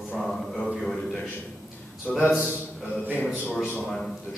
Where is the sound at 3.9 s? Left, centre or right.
Centre.